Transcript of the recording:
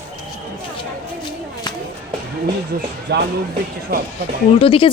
উল্টো দিকে।